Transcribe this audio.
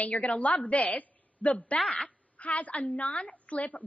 You're gonna love this. The back has a non-slip